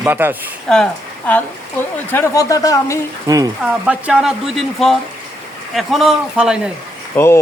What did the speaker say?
বাতাস। হ্যাঁ, আর ওই ছেড়ে পর্দাটা আমি বাচ্চা আনার 2 দিন পর এখনো ফালাই নাই। ও।